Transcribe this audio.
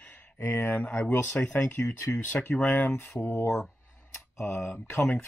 And I will say thank you to SECURAM for coming